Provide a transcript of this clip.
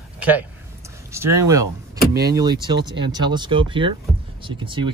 Okay, steering wheel can manually tilt and telescope here. So you can see we